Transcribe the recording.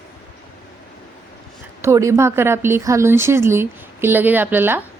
थोडी भाकर आपली खालून शिजली की लगेच आपल्याला.